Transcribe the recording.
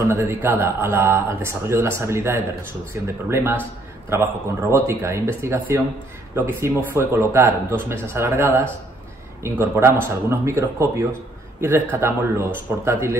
Zona dedicada al desarrollo de las habilidades de resolución de problemas, trabajo con robótica e investigación, lo que hicimos fue colocar dos mesas alargadas, incorporamos algunos microscopios y rescatamos los portátiles.